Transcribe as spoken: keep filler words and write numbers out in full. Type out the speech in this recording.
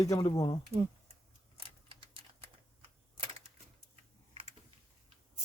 വേണ്ടി പോകണം. ഉം.